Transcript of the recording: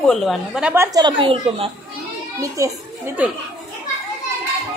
બોલવાનું, બરાબર? ચલો પિયુલ કુમાર, મિતેશ, મિતુલ.